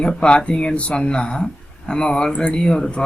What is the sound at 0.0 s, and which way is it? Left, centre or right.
Speech, centre.